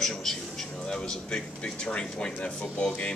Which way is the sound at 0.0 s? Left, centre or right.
Centre.